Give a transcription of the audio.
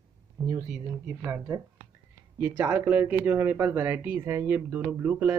New season की plants है। ये चार कलर के जो है मेरे पास वैरायटीज़ हैं, ये दोनों ब्लू कलर।